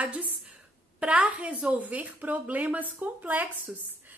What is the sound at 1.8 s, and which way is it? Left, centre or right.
A woman's voice, right.